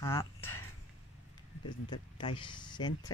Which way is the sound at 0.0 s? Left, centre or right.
Centre.